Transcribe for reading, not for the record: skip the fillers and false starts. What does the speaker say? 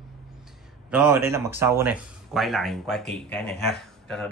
Rồi đây là mặt sau này, quay lại quay kỹ cái này ha, rất là.